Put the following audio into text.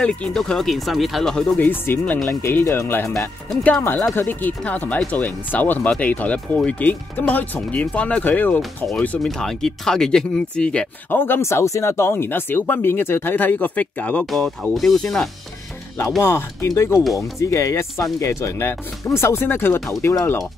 你見到佢嗰件衫，咦，睇落去都幾閃靈靈，幾亮麗，係咪啊？咁加埋啦，佢啲吉他同埋啲造型手啊，同埋地台嘅配件，咁可以重現翻咧佢喺個台上面彈吉他嘅英姿嘅。好，咁首先啦，當然啦，少不免嘅就要睇睇呢個 figure 嗰個頭雕先啦。嗱，哇！見到呢個王子嘅一身嘅造型咧，咁首先咧佢個頭雕啦，嗱。